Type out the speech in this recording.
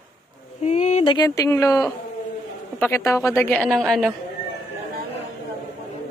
Eh, dagyan tinglo. Papakita ko kadagyan ng ano.